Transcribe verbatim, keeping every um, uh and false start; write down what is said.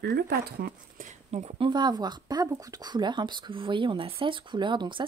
Le patron. Donc on va avoir pas beaucoup de couleurs, hein, parce que vous voyez on a seize couleurs, donc ça.